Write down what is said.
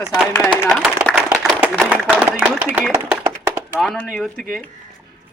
సాయమే అయినా ఇది ఇంకొంత యూత్కి, రానున్న యూత్కి.